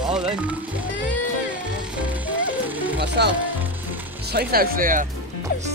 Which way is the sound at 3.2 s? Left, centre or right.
Right.